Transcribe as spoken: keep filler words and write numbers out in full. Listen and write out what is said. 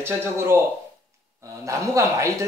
대체적으로 어, 나무가 많이 들.